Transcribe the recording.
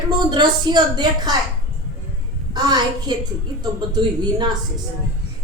એટલું દ્રશ્ય દેખાય આ આંખેથી, એ તો બધું વિનાશી છે.